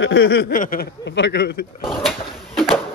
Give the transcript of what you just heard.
Fuck with you.